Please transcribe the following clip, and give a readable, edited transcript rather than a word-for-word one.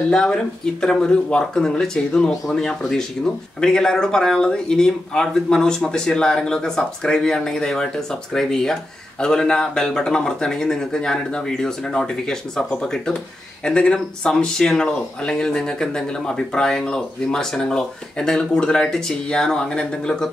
എല്ലാവരും ഇത്തരം ഒരു വർക്ക് നിങ്ങൾ ചെയ്തു നോക്കുമെന്ന് ഞാൻ പ്രതീക്ഷിക്കുന്നു. അപ്പോൾ എനിക്ക് എല്ലാവരോടും പറയാനുള്ളത്, ഇനിയും ആർട്ട് വിത്ത് മനോജ് മുത്തശ്ശേരിൽ ആരെങ്കിലുമൊക്കെ സബ്സ്ക്രൈബ് ചെയ്യുകയാണെങ്കിൽ ദയവായിട്ട് സബ്സ്ക്രൈബ് ചെയ്യുക. അതുപോലെ തന്നെ ബെൽ ബട്ടൺ അമർത്തുകയാണെങ്കിൽ നിങ്ങൾക്ക് ഞാനിടുന്ന വീഡിയോസിന്റെ നോട്ടിഫിക്കേഷൻസ് അപ്പോൾ കിട്ടും. എന്തെങ്കിലും സംശയങ്ങളോ അല്ലെങ്കിൽ നിങ്ങൾക്ക് എന്തെങ്കിലും അഭിപ്രായങ്ങളോ വിമർശനങ്ങളോ എന്തെങ്കിലും കൂടുതലായിട്ട് ചെയ്യാനോ അങ്ങനെ എന്തെങ്കിലുമൊക്കെ